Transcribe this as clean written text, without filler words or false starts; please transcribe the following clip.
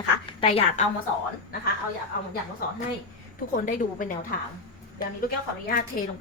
นะคะ แต่อยากเอามาสอนนะคะอยากมาสอนให้ทุกคนได้ดูเป็นแนวทางเดี๋ยวมีลูกแก้วขออนุญาตเทลง